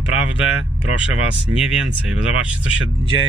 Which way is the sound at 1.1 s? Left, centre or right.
Centre.